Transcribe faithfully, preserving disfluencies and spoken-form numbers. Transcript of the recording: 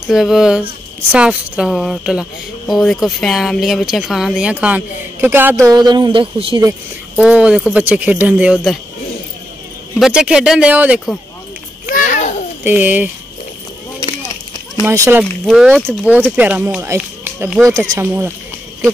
मतलब साफ सुथरा होटल आ। ओह् देखो फैमलियां बैठियां खाना दियां खान, क्योंकि आ दो दिन होंदे खुशी दे। ओह् देखो बच्चे खेढन दे उद्धर, बच्चे खेढन दे, ओह् देखो। ते माशाअल्लाह बहुत बहुत प्यारा म्हौल ऐ, बहुत अच्छा म्हौल ऐ।